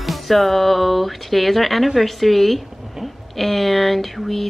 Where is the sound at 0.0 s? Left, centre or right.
Centre.